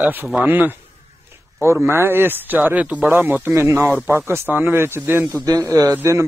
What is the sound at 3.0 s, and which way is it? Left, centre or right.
Speech, right.